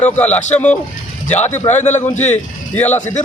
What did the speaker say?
ఒక లక్ష్యము జాతి ప్రయోజనాల గురించి ఇవాళ సిద్ది.